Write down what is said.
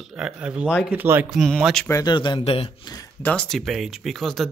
I like it like much better than the dusty beige, because the